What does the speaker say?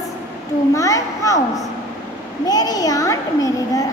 To my house. मेरी aunt मेरे घर।